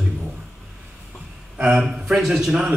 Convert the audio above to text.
Anymore. Friends, as Djenana